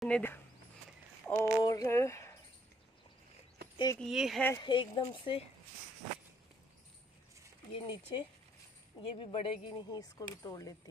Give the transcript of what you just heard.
और एक ये है एकदम से ये नीचे, ये भी बढ़ेगी नहीं, इसको भी तोड़ लेती।